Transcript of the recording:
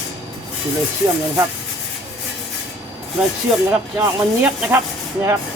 ดูเลยเชื่อมเลยนะครับ รอยเชื่อมนะครับจะออกมาเนียบนะครับนี่ครับ